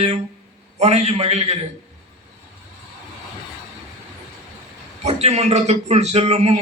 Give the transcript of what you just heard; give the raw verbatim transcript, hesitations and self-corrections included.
வணங்கி மகிழ்கிறேன். பட்டிமன்றத்துக்குள் செல்லும் முன்.